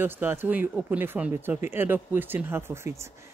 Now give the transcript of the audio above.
Just that when you open it from the top, you end up wasting half of it.